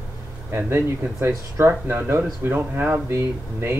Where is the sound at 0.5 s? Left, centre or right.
Right.